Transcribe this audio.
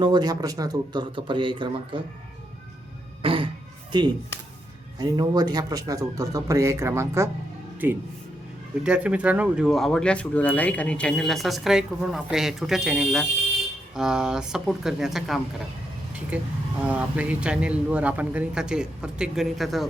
90 ह्या प्रश्नाचं उत्तर होतं पर्याय क्रमांक 3 आणि 90 ह्या प्रश्नाचं उत्तर होतं पर्याय क्रमांक 3. विद्यार्थी मित्रांनो, व्हिडिओ आवडल्यास व्हिडिओला लाईक आणि चॅनलला सबस्क्राईब करून आपल्या ह्या छोट्या चॅनलला सपोर्ट करण्याचं काम करा. ठीक आहे. आपल्या हे चॅनेलवर आपण गणिताचे प्रत्येक गणिताचं.